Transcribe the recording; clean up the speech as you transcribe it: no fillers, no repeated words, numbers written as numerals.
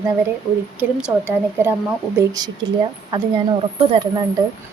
ഒരിക്കലും ചോറ്റാനിക്കര അമ്മ ഉപേക്ഷിക്കില്ല, അത് ഞാൻ ഉറപ്പ് തരുന്നുണ്ട്.